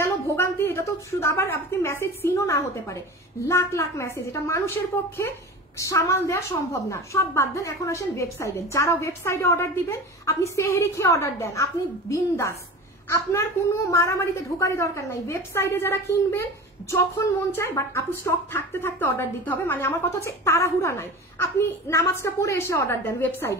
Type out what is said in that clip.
ভোগান্তি, এটা তো শুধু আবার আপনি মেসেজ সিনও না হতে পারে, লাখ লাখ মেসেজ, এটা মানুষের পক্ষে সামাল দেওয়া সম্ভব না। সব বাদ দেন, এখন আসেন ওয়েবসাইটে। যারা ওয়েবসাইটে অর্ডার দিবেন, আপনি সেহেরি খেয়ে অর্ডার দেন, আপনি বিন্দাস, আপনার কোনো মারামারিতে ঢোকারই দরকার নাই। ওয়েবসাইটে যারা কিনবেন যখন মন চায়, বাট আপু স্টক থাকতে থাকতে অর্ডার দিতে হবে। মানে আমার কথা হচ্ছে তাড়াহুড়া নাই, আপনি নামাজটা পড়ে এসে অর্ডার দেন ওয়েবসাইটে।